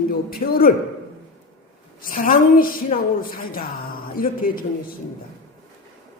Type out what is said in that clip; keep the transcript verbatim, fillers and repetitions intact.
표를 사랑신앙으로 살자 이렇게 정했습니다.